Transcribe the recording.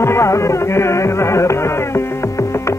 వారు.